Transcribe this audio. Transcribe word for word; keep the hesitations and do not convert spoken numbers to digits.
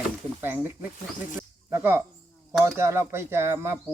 เป็นแปลงเล็กๆเล็กๆแล้วก็พอจะเราไปจะมาปลูก